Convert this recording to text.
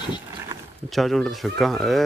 Cho trong đó sửa có.